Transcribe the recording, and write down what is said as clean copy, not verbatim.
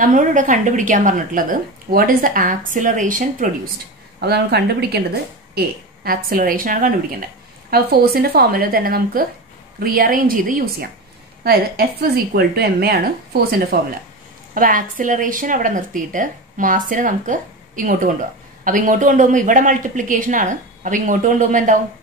നമ്മളോടിവിടെ കണ്ടുപിടിക്കാൻ പറഞ്ഞിട്ടുള്ളത് what is the acceleration produced. അപ്പോൾ നമ്മൾ കണ്ടുപിടിക്കേണ്ടത് എ ആക്സിലറേഷൻ ആണ് കണ്ടുപിടിക്കേണ്ടത്. അപ്പോൾ ഫോഴ്സിന്റെ ഫോർമുല തന്നെ നമുക്ക് റീഅറേഞ്ച് ചെയ്ത് യൂസ് ചെയ്യാം. അതായത് F is equal to ma ആണ് ഫോഴ്സിന്റെ ഫോർമുല. അപ്പോൾ ആക്സിലറേഷൻ അവിടെ നിർത്തിയിട്ട് മാസിനെ നമുക്ക് ഇങ്ങോട്ട് കൊണ്ടുപോകാം. അപ്പോൾ ഇങ്ങോട്ട് കൊണ്ടുപോകുമ്പോൾ ഇവിടെ മൾട്ടിപ്ലിക്കേഷൻ ആണ്. അപ്പോൾ ഇങ്ങോട്ട് കൊണ്ടുപോകുമ്പോൾ എന്താവും?